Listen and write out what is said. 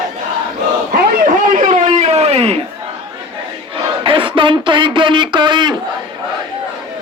হই হই রই রই, ইসলাম তুই গেলি কই?